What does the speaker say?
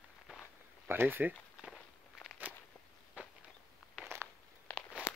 Parece.